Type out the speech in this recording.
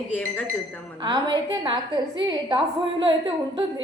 గేమ్గా చూద్దాం మనం. ఆమె అయితే నాకు తెలిసి టాప్ 5లో అయితే ఉంటుంది.